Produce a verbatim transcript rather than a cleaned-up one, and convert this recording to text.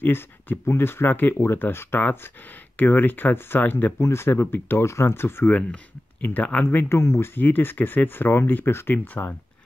Ist, die Bundesflagge oder das Staatsgehörigkeitszeichen der Bundesrepublik Deutschland zu führen. In der Anwendung muss jedes Gesetz räumlich bestimmt sein.